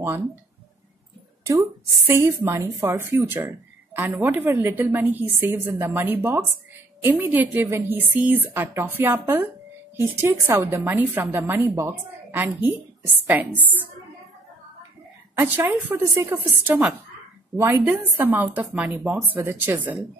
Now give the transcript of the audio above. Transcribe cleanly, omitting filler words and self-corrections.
Want to save money for future, and whatever little money he saves in the money box, immediately when he sees a toffee apple, he takes out the money from the money box and he spends. A child, for the sake of his stomach, widens the mouth of money box with a chisel.